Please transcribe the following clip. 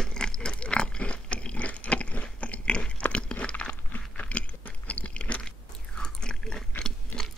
(no speech)